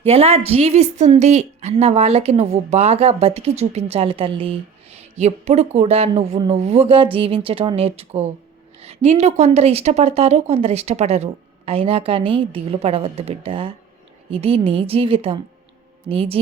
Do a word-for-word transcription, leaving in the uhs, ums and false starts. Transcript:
ఎలా జీవిస్తుంది అన్న వాళ్ళకి నువ్వు బాగా బతికి చూపించాలి తల్లి. ఎప్పుడు కూడా నువ్వు నువ్వుగా జీవించటం నేర్చుకో. నిన్ను కొందరు ఇష్టపడతారు, కొందరు ఇష్టపడరు. అయినా కానీ దిగులు పడవద్దు బిడ్డ. ఇది నీ జీవితం, నీ జీ.